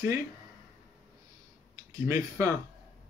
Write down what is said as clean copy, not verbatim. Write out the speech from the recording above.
Qui met fin.